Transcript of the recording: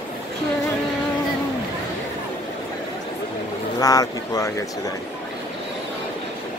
A lot of people out here today.